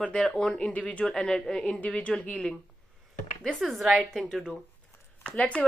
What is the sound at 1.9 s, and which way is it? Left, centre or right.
Speech, left.